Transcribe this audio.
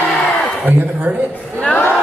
Oh, you haven't heard it? No.